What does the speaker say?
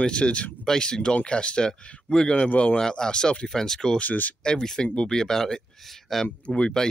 Limited, based in Doncaster. We're going to roll out our self-defense courses. Everything will be about it. Will be based.